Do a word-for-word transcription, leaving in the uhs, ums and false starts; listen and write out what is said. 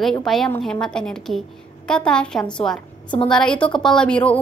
Upaya menghemat energi, kata Syamsuar. Sementara itu, Kepala Biro